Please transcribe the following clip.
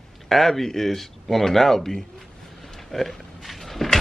Abby is gonna now be.